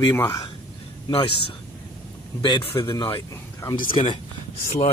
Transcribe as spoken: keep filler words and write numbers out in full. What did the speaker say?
Be my nice bed for the night. I'm just gonna slide.